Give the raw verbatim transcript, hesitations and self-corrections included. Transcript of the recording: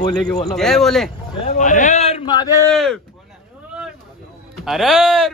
बोले कि बोलो जय बोले। हर महादेव, हर।